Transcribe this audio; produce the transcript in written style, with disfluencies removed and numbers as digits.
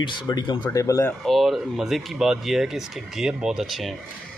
Seats बड़ी comfortable है और मज़े की बात यह है कि इसके गियर बहुत अच्छे हैं।